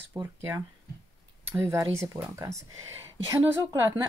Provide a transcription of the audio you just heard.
Purkkia hyvää riisipuuron kanssa. Ja no suklaat, ne.